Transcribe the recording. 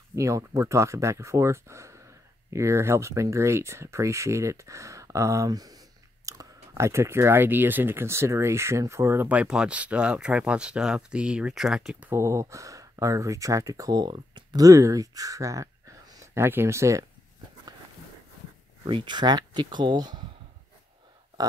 You know, we're talking back and forth. Your help's been great. Appreciate it. I took your ideas into consideration for the bipod stuff, tripod stuff, the retractable, or retractable, retract, I can't even say it. Retractable.